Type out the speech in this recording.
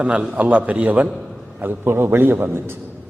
ஆனால் அல்லாஹ் பெரியவன், அது பிறகு வெளியே வந்துச்சு.